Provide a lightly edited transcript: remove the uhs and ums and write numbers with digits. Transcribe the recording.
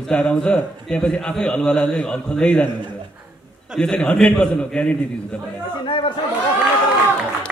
Star आउँछ, त्यहाँपछि आफै हलवालाले हल खोल्दै जानुहुन्छ। यो चाहिँ 100% हो, ग्यारेन्टी दिन्छु तपाईँलाई।